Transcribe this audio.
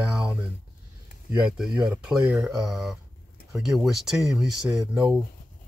Down, and you had a player, forget which team, he said no.